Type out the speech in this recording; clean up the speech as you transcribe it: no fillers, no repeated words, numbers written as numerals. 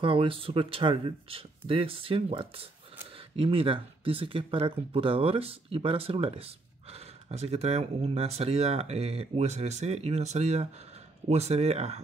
Huawei Supercharge de 100 watts. Y mira, dice que es para computadores y para celulares. Así que trae una salida USB-C y una salida USB-A.